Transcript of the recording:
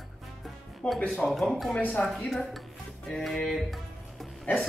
Bom, pessoal, vamos começar aqui, né? Essa